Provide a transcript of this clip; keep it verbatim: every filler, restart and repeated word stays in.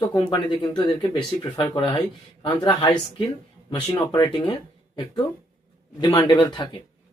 কোম্পানিতে কিন্তু এদেরকে বেশি প্রেফার করা হয়, কারণ তারা high skill machine অপারেটিংয়ে একটু ডিমান্ডেবল থাকে।